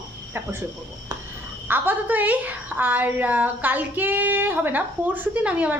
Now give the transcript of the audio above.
তারপর শুয়ে পড়বো। আপাতত এই। আর কালকে হবে না, পরশু দিন আমি আবার।